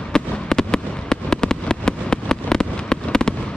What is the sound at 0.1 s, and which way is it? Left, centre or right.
Fireworks, left.